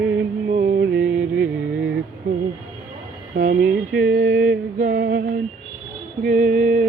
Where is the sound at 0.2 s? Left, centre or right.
Right.